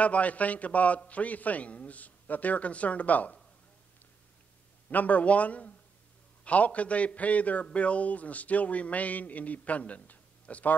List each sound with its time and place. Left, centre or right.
0.0 s a man's voice: left
4.9 s a man's voice: left